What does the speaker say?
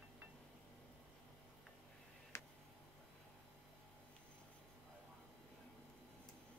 (no speech)